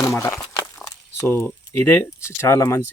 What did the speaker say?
అన్నమాట. సో ఇదే చాలా మంచి.